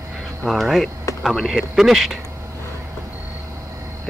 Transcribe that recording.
Alright, I'm going to hit finished.